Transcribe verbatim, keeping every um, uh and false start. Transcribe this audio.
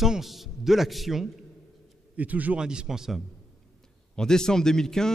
Sens de l'action est toujours indispensable. En décembre deux mille quinze,